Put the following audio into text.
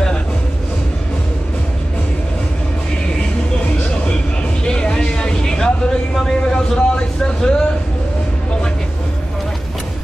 Gaat er nog iemand mee? We gaan zo dadelijk starten.